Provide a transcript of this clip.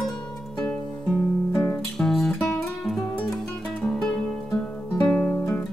(no speech)